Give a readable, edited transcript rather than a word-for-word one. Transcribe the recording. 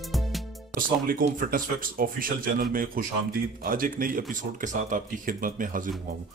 अस्सलाम वालेकुम, fitness facts official channel में खुश आमदीद। आज एक नई एपिसोड के साथ आपकी खिदमत में हाजिर हुआ हूँ।